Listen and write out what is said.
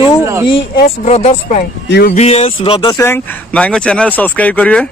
UBS Brothers Prank. UBS Brothers Prank ଭାଇଙ୍କ channel subscribe କରିବେ।